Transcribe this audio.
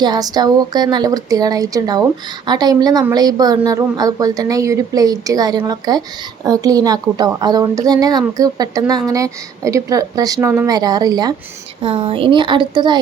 Gas stove ഒക്കെ നല്ല വൃത്തികേടായിട്ടുണ്ടാവും. ആ ടൈമിൽ നമ്മൾ ഈ ബർണറും അതുപോലെ തന്നെ ഈ ഒരു പ്ലേറ്റ് കാര്യങ്ങളൊക്കെ ക്ലീൻ ആക്കും കേട്ടോ. അതുകൊണ്ട് തന്നെ നമുക്ക് പെട്ടെന്ന് അങ്ങനെ ഒരു പ്രശ്നമൊന്നും വരാറില്ല. ഇനി അടുത്തതായി.